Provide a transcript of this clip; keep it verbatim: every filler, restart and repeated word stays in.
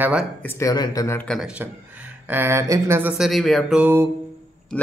Have a stable internet connection. And if necessary, we have to.